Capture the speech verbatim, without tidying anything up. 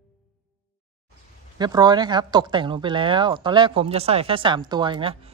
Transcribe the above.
เรียบร้อยนะครับ ตกแต่งลงไปแล้ว ตอนแรกผมจะใส่แค่ สาม ตัวเองนะ